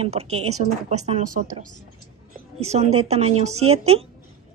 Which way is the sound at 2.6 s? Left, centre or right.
Right.